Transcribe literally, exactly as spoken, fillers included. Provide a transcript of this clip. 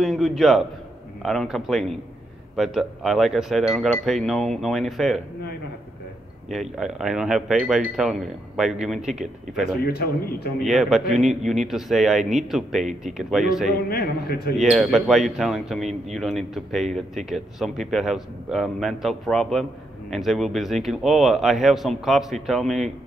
Doing good job. I don't complaining, but uh, I like I said, I don't gotta pay no no any fare. No, you don't have to pay. Yeah, I, I don't have pay. Why you telling me? Why you giving ticket? If I don't. That's what you're telling me. You tell me. You're not gonna Yeah, but you pay. need you need to say I need to pay ticket. Why you say? You're a grown man. I'm not going to tell you what to do. Yeah, but why you telling to me you don't need to pay the ticket? Some people have a mental problem, Mm. and they will be thinking, oh, I have some cops. He tell me.